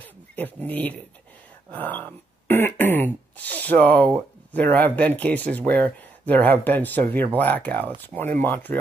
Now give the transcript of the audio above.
if needed. So there have been cases where there have been severe blackouts. One in Montreal.